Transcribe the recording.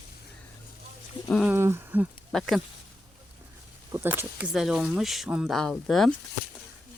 Bakın. Bu da çok güzel olmuş. Onu da aldım.